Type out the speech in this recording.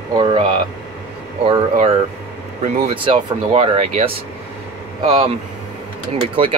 Or remove itself from the water, I guess. And we click